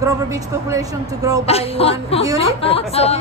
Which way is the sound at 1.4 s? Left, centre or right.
Left.